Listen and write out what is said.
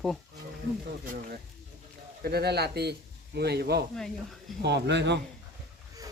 ผู้ โอ้พี่น้องเอ้ยเป็นได้ลาตีเมื่อยอยู่บ่ เมื่อยอยู่ หอบเลยเนาะ